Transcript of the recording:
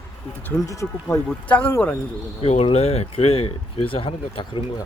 이렇게 전주 초코파이 뭐 작은 걸 아니죠? 이게 원래 교회에서 하는 거 다 그런 거야.